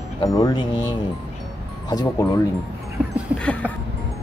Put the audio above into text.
난 롤링이 바지 벗고 롤링.